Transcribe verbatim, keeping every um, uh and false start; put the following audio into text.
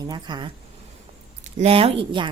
นะคะ แล้วอีกอย่าง